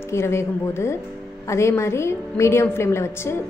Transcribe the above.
கீரை வேகும்போது. அதே மாதிரி மீடியம் ஃப்ளேமில் வச்சு.